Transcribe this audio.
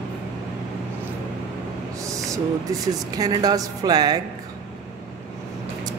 So this is Canada's flag.